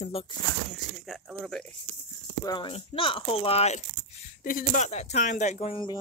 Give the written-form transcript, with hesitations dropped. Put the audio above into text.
Look down here, see I got a little bit growing. Not a whole lot. This is about that time that green bean.